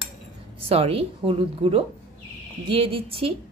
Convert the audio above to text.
Sorry হলুদ গুঁড়ো দিয়ে দিচ্ছি।